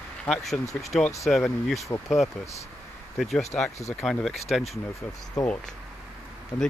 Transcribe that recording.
Actions which don't serve any useful purpose, they just act as a kind of extension of thought. And they